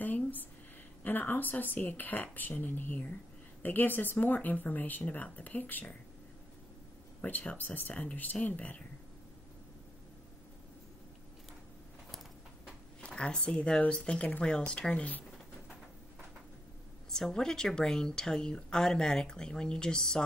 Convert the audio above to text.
Things. And I also see a caption in here that gives us more information about the picture, which helps us to understand better. I see those thinking wheels turning. So what did your brain tell you automatically when you just saw